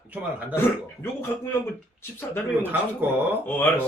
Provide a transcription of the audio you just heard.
6천만 원 간다 이거. 요거 갖고 그냥 뭐 집 사, 나중에 뭐 그리고 다음 집 거. 어, 알았어.